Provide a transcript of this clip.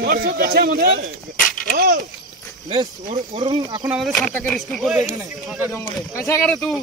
দর্শক আছে আমাদের। বেশ, অরুণ এখন আমাদের সাপটাকে রেস্কিউ করবে এখানে ফাঁকা জঙ্গলে। কাছে করে তুই।